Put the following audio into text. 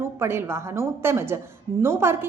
પડેલ વાહનો તેમજ નો પાર્કિંગ.